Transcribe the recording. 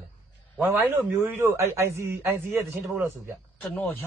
ဝိုင်းဝိုင်းတို့မျိုးကြီးတို့ IC ရဲ့တချင်းတစ်ပုတ်လောက်ဆိုပြ ကျွန်တော်။